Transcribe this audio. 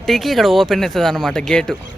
టీకి ఇక్కడ ఓపెన్ అవుతుంది అనమాట గేటు.